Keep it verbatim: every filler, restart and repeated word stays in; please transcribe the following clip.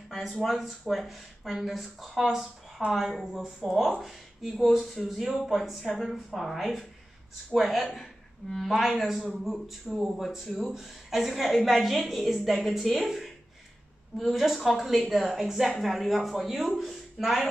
Minus one squared minus cos pi over four equals to zero point seven five squared minus root two over two. As you can imagine, it is negative. We will just calculate the exact value out for you. nine.